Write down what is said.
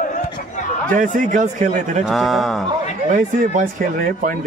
जैसे ही गर्ल्स खेल रहे थे ना, हाँ। वैसे ही बॉयज खेल रहे हैं, पॉइंट।